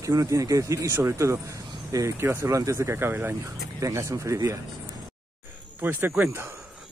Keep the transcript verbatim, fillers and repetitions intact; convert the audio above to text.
Que uno tiene que decir y sobre todo eh, quiero hacerlo antes de que acabe el año. Que tengas un feliz día. Pues te cuento.